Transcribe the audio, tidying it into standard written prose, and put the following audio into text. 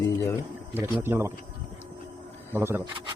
দিয়ে যাবে।